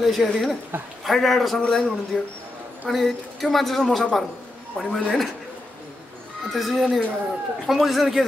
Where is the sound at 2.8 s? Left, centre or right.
Centre.